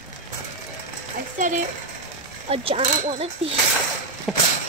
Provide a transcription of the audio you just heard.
I said it. A giant one of these.